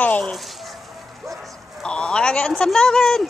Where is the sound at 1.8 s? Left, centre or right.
Centre.